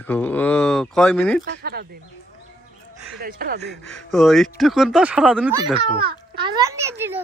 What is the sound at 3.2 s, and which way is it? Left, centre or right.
Speech, right.